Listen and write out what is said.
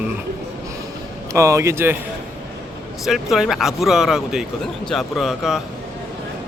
이게 이제 셀프 드라이브 아브라라고 되어 있거든요. 이제 아브라가.